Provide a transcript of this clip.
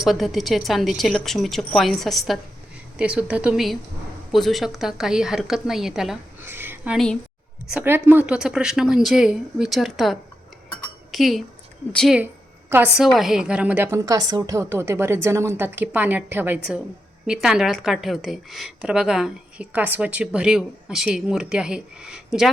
पद्धतीचे चांदीचे लक्ष्मीचे कॉईन्स असतात, ते सुद्धा तुम्ही पूजू शकता, काही हरकत नाही आहे त्याला. आणि सगळ्यात महत्त्वाचा प्रश्न म्हणजे विचारतात की जे कासव आहे, घरामध्ये आपण कासव ठेवतो, ते बरेच जण म्हणतात की पाण्यात ठेवायचं, मी तांदळात का ठेवते? तर बघा, ही कासवाची भरीव अशी मूर्ती आहे. ज्या